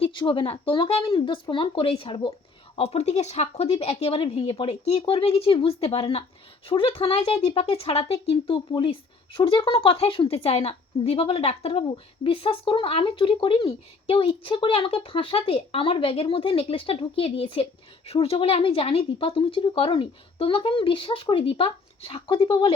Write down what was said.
কিচ্ছু হবে না, তোমাকে আমি নির্দোষ প্রমাণ করেই ছাড়বো। অপরদিকে সাক্ষ্যদীপ একেবারে ভেঙে পড়ে, কী করবে কিছুই বুঝতে পারে না। সূর্য থানায় যায় দীপাকে ছাড়াতে, কিন্তু পুলিশ সূর্যের কোনো কথাই শুনতে চায় না। দীপা বলে, ডাক্তারবাবু বিশ্বাস করুন আমি চুরি করিনি, কেউ ইচ্ছে করে আমাকে ফাঁসাতে আমার ব্যাগের মধ্যে নেকলেসটা ঢুকিয়ে দিয়েছে। সূর্য বলে, আমি জানি দীপা তুমি চুরি করনি, তোমাকে আমি বিশ্বাস করি দীপা। সাক্ষ্যদীপা বলে,